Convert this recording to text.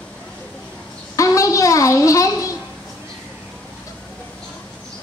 And make your eyes healthy.